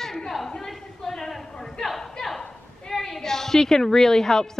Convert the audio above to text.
Go. He likes to slow down at the corner. Go, go. There you go. She can really help